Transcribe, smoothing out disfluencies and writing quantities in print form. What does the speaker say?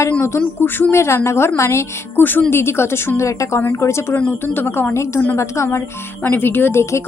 নতুন কুসুমের রান্নাঘর, মানে কুসুম দিদি কত সুন্দর একটা কমেন্ট করেছে, পুরো নতুন। তোমাকে অনেক ধন্যবাদ গো আমার মানে ভিডিও দেখে।